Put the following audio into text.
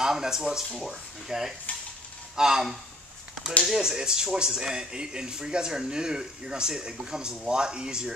And that's what it's for, okay? But it's choices. And for you guys that are new, you're going to see it becomes a lot easier.